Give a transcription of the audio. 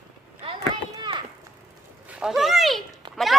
อะไรอ่ะ โอเค มันจะ